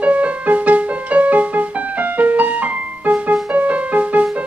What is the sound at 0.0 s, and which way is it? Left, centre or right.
Music, right.